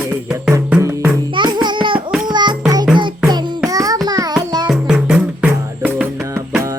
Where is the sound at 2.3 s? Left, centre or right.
Right.